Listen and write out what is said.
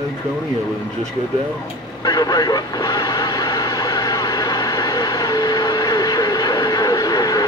Antonio and just go down. Break.